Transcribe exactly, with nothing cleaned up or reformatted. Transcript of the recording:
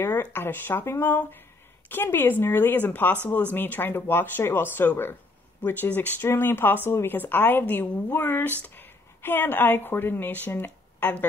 At a shopping mall can be as nearly as impossible as me trying to walk straight while sober, which is extremely impossible because I have the worst hand-eye coordination ever.